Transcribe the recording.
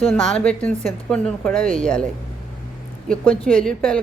నానబెట్టిన చింతపండును కూడా వేయాలి. కొంచెం వెల్లుల్లిపాయలు.